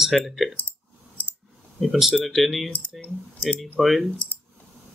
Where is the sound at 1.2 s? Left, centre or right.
Left.